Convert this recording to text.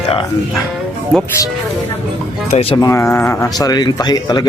Yan. Whoops. Tayo sa mga sariling tahi talaga.